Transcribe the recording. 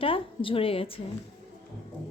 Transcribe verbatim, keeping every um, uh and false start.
ঝরে গেছে।